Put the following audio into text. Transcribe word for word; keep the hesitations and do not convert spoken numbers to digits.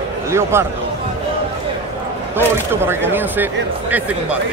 Leopardo. Todo listo para que comience este combate.